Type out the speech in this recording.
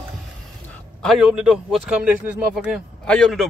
How you open the door? What's the combination of this motherfucker here? How you open the door?